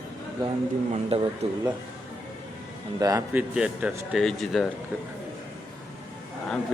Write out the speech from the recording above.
காந்தி மண்டபத்துக்குள்ளே அந்த ஆம்பி theatre stage தான் இருக்குது. ஆம்பி.